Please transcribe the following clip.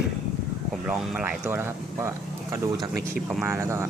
ผมลองมาหลายตัวแล้วครับ ก็ดูจากในคลิปออกมาแล้วก็